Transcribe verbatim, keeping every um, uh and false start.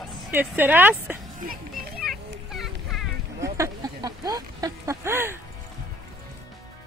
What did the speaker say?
Jeszcze raz.